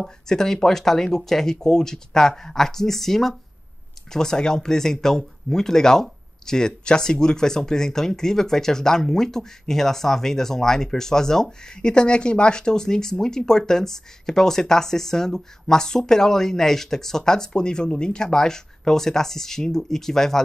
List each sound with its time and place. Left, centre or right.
0.0 s speech: centre